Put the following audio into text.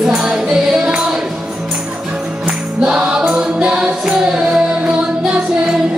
Zeit mit euch war wunderschön, wunderschön.